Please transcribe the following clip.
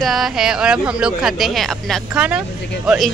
है। और अब हम लोग खाते हैं अपना खाना और।